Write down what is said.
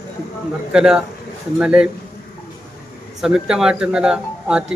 Varkala MLA സംയുക്തമായിട്ട് ഇന്നലെ.